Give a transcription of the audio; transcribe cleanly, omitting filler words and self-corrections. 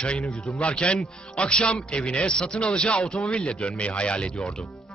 Çayını yudumlarken akşam evine satın alacağı otomobille dönmeyi hayal ediyordu.